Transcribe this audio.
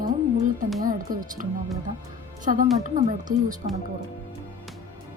முள் தனியாக எடுத்து வச்சுருங்க, அவ்வளோதான். சதை மட்டும் நம்ம எடுத்து யூஸ் பண்ண போகிறோம்.